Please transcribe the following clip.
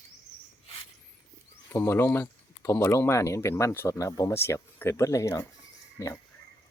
ผมบ่ลงมานี่มันเป็นมันสดนะครับผมมาเสียบเกิดเบิดเลยพี่น้อง นี่ครับ